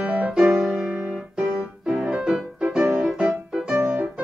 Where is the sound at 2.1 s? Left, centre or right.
Centre.